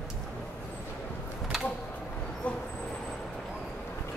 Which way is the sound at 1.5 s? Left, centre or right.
Centre.